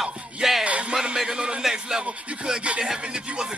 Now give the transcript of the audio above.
Yeah, it's money making on the next level. You couldn't get to heaven if you was a